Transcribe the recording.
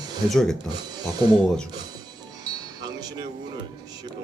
해줘야겠다. 바꿔 먹어가지고. 당신의 운을.